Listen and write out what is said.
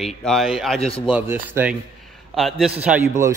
I just love this thing. This is how you blow